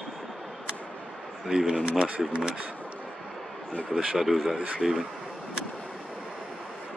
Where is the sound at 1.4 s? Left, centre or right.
Centre.